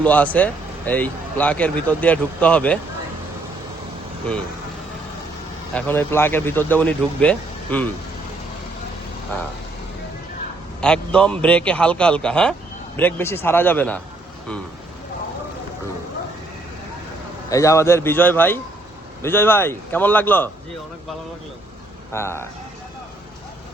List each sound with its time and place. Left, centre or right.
0.0 s speech: centre
5.7 s speech: centre
10.8 s speech: centre
17.5 s speech: centre
22.1 s speech: centre